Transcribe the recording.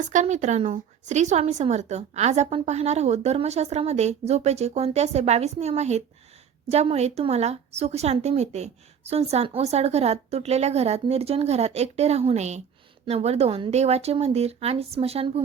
नमस्कार मित्रांनो, श्री स्वामी समर्थ. आज आपण पाहणार आहोत धर्मशास्त्रामध्ये झोपेचे कोणते असे 22 नियम आहेत ज्यामुळे तुम्हाला सुखशांती मिळते. सुनसान ओसाड घरात, तुटलेल्या घरात, निर्जन घरात एकटे राहू नये. नंबर 2, देवाचे मंदिर आणि स्मशानभूमी.